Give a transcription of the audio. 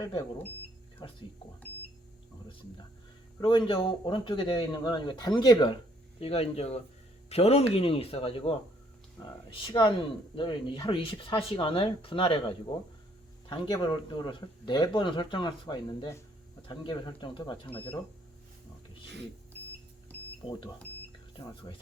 800으로 할 수 있고 그렇습니다. 그리고 이제 오른쪽에 되어 있는 거는 단계별, 저희가 이제 변온 기능이 있어 가지고 시간을 하루 24시간을 분할해 가지고 단계별로 4번을 설정할 수가 있는데, 단계별 설정도 마찬가지로 이렇게 15도 설정할 수가 있습니다.